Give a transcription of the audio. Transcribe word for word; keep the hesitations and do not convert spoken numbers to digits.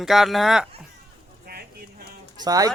กันนะฮะ สาย